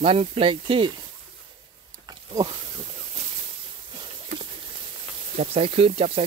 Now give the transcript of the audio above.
มันแปลกที่ โอ้ จับใส่คืน จับใส่